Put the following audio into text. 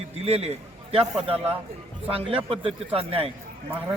दिलेले त्या पदाला चांगल्या पद्धतीचा न्याय महाराष्ट्र.